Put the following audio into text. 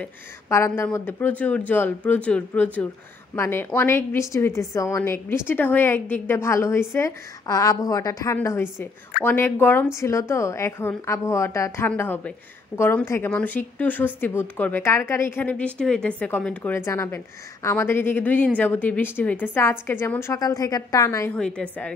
বারান্দার মধ্যে প্রচুর জল, প্রচুর প্রচুর, মানে অনেক বৃষ্টি হইতেছে। অনেক বৃষ্টিটা হয়ে একদিক দিয়ে ভালো হয়েছে, আবহাওয়াটা ঠান্ডা হয়েছে। অনেক গরম ছিল তো, এখন আবহাওয়াটা ঠান্ডা হবে, গরম থেকে মানুষ একটু স্বস্তি বোধ করবে। কার কার এখানে বৃষ্টি হইতেছে কমেন্ট করে জানাবেন। আমাদের এদিকে 2 দিন যাবতীয় বৃষ্টি হইতেছে, আজকে যেমন সকাল থেকে টানাই হইতেছে আর।